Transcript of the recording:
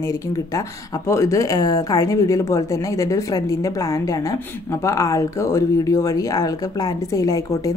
ആയിരിക്കും കിട്ടുക. അപ്പോൾ ഇത് കഴിഞ്ഞ വീഡിയോയിൽ പോലെ തന്നെ ഇതെന്റെ ഒരു ഫ്രണ്ടിന്റെ പ്ലാന്റ് ആണ്. അപ്പോൾ ആൾക്ക് ഒരു വീഡിയോ വഴി ആൾക്ക് പ്ലാന്റ് സെയിൽ ആയിക്കോട്ടെ എന്ന്.